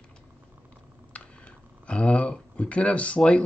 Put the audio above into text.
We could have slightly